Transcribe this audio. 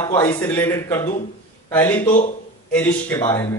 आपको आई से रिलेटेड कर दूं। पहली तो एरिश के बारे में।